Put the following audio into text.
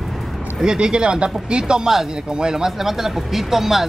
Es que tiene que levantar poquito más, mire, como él, nomás levántala poquito más.